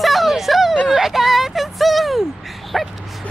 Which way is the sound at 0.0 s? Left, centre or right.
Centre.